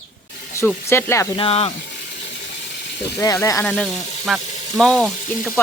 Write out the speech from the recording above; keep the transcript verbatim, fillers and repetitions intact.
สูบเสร็จแล้วพี่น้อง สูบแล้วแล้วอันนั้นหนึ่งหมักโม่กินกับ